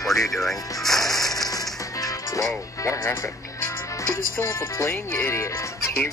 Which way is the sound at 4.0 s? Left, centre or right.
Left.